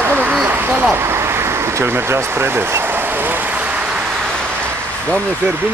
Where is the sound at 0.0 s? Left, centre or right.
Right.